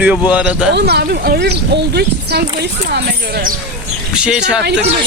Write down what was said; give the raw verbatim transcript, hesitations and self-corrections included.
Bu arada. Oğlum abim ağır olduğu için sen zayıfsın abime göre. Bir şeye çarptık.